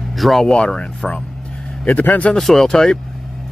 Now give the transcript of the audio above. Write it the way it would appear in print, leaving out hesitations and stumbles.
draw water in from. It depends on the soil type.